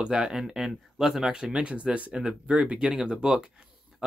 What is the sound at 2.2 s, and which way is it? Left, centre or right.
Speech, centre.